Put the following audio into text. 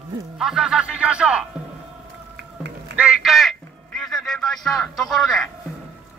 発散させていきましょう。で、一回リーゼン連敗したところで。